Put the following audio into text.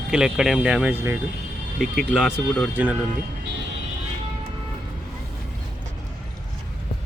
డిక్కీలో ఎక్కడేం damage లేదు. Dicky glass కూడా original ఉంది.